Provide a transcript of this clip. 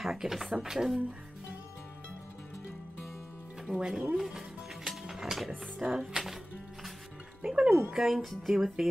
Packet of something. Wedding. Packet of stuff. I think what I'm going to do with these